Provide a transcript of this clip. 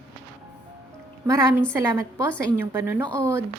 Maraming salamat po sa inyong panonood.